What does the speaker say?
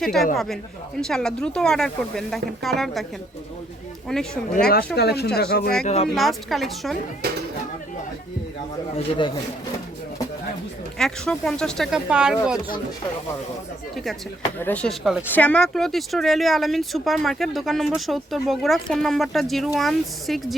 সেটাই পাবেন ইনশাল্লাহ। দ্রুত অর্ডার করবেন। দেখেন কালার দেখেন, অনেক সুন্দর। এই last collection দেখাবো, এটা একদম লাস্ট কালেকশন। এই যে দেখেন। 150 টাকা পার গজ। 50 টাকা পার গজ। ঠিক আছে। এটা শেষ collection. Shyama cloth store, railway Alamin super market, দোকান নম্বর 70, বগুড়া। ফোন নম্বরটা 016।